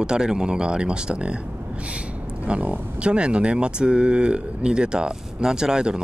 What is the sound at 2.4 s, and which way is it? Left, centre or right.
Speech, right.